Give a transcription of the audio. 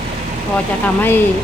ก็จะทำให้